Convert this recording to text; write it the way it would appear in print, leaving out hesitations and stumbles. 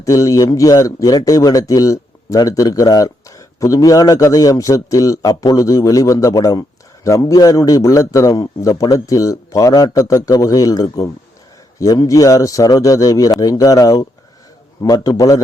எம்ஜிஆர் இரட்டை வேடத்தில் நடித்திருக்கிறார். புதுமையான கதை அம்சத்தில் அப்பொழுது வெளிவந்த படம். நம்பியாருடைய வில்லத்தனம் இந்த படத்தில் பாராட்டத்தக்க வகையில் இருக்கும். எம்ஜிஆர், சரோஜாதேவி, ரெங்காராவ் மற்றும் பலர்.